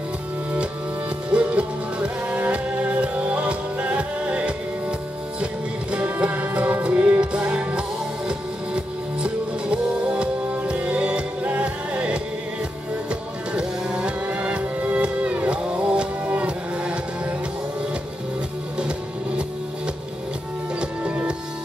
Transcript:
We're gonna ride all night till we can't find our way back home. Till the morning light, we're gonna ride all night long.